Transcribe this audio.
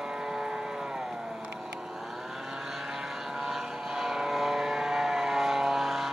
(no speech)